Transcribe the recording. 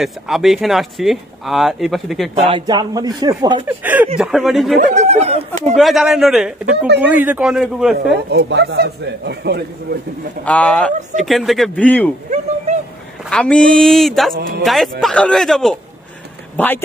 আমি এখানে আসছি, আর এই পাশে দেখি একটা জার্মানি শেফার্ড, জার্মানি কুকুর দাঁড়ায় নড়ে, এটা কুকুরই, যে কর্নারে কুকুর আছে। ও বাধা আছে, আর এখান থেকে ভিউ, আমি জাস্ট গাইস পাগল হয়ে যাব ভাই।